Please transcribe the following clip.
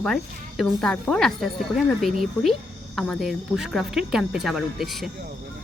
এবং তারপর আস্তে আস্তে করে আমরা বেরিয়ে পড়ি আমাদের বুশক্রাফটের ক্যাম্পে যাওয়ার উদ্দেশ্যে।